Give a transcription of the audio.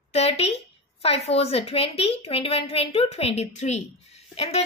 30, 5 4s are 20, 21, 22, 23. ఎంత?